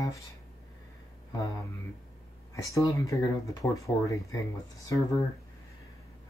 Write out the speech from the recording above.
I still haven't figured out the port forwarding thing with the server.